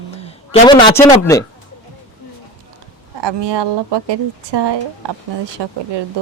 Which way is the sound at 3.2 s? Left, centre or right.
Right.